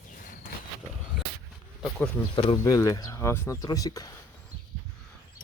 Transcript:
Так. Також ми переробили газ на тросик.